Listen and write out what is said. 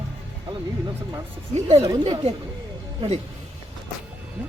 ಅಲ್ಲ, ನೀವು ಇನ್ನೊಂದ್ಸಲ ಮಾಡಿಸಿ. ಇಲ್ಲ ಇಲ್ಲ, ಒಂದೇ ಟೇಕ್. ರೆಡಿ.